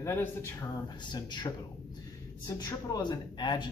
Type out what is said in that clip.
And that is the term centripetal. Centripetal is an adjective.